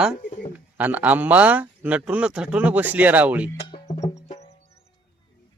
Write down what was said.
आणि आंबा नटून थटून बसली आहे रावळी.